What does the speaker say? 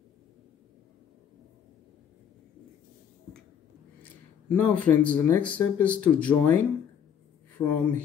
Now friends, the next step is to join from